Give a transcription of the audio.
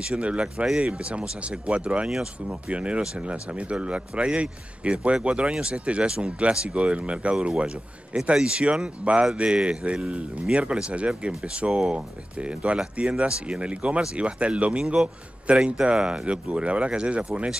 Edición del Black Friday, empezamos hace 4 años, fuimos pioneros en el lanzamiento del Black Friday y después de 4 años este ya es un clásico del mercado uruguayo. Esta edición va desde el miércoles ayer que empezó en todas las tiendas y en el e-commerce y va hasta el domingo 30 de octubre. La verdad que ayer ya fue un éxito.